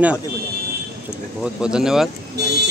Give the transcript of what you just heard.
ना? चलिए, बहुत बहुत धन्यवाद।